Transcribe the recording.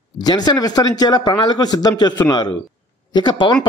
జనసేన విస్తరించేలా ప్రణాళికలు సిద్ధం చేస్తున్నారు. ఇక పవన్.